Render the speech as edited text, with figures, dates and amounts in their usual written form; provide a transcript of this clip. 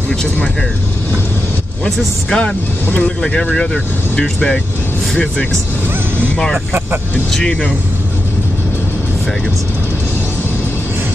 Which is my hair. Once this is gone, I'm gonna look like every other douchebag, Physics, Mark, and Gino. Faggots.